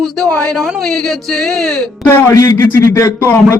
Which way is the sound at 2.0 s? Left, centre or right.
Left.